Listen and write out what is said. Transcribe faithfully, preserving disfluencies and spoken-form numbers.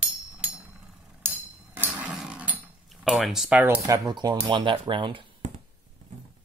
Oh, and Spiral Capricorn won that round.